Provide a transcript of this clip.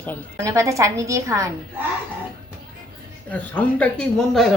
ধনে পাতা চাটনি দিয়ে খান। সাউন্ডটা কি বন্ধ হয়ে গেল?